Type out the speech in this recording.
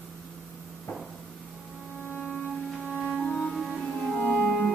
(no speech)